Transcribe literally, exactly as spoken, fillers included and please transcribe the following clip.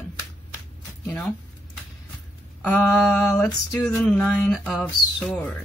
You know? Uh, let's do the Nine of Swords.